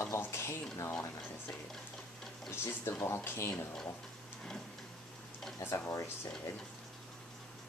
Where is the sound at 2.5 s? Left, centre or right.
Left.